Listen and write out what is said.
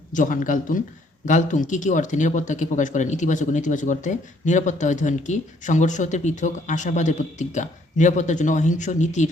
Johann গালতুং। গালতুং কি কি অর্থে নিরাপত্তাকে প্রকাশ করেন? ইতিবাচক ও নেতিবাচক অর্থে। নিরাপত্তা অধ্যয়ন কি? সংঘর্ষ হতে পৃথক আশাবাদের প্রতিজ্ঞা। নিরাপত্তার জন্য অহিংস নীতির।